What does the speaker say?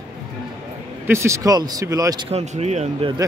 This is called civilized country, and